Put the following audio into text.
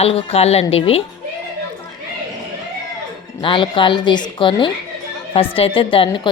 4 కాళ్ళు అండి ఇవి. 4 కాళ్ళు తీసుకొని ఫస్ట్ అయితే దాన్ని.